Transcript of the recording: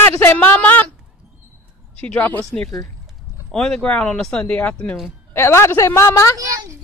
Elijah say, "Mama." She dropped her snicker on the ground on a Sunday afternoon. Elijah say, "Mama."